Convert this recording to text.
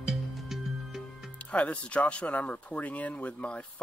Hi, this is Joshua, and I'm reporting in with my